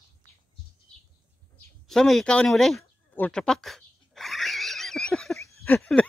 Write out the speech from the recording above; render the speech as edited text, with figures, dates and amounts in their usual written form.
So may ikaw ni mo day? Ultra pack.